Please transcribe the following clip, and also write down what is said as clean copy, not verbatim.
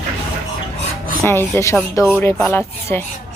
এই যে সব দৌড়ে পালাচ্ছে।